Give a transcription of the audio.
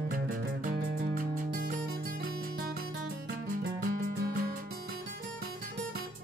(no speech)